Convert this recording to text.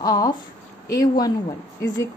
Of A11 is equal.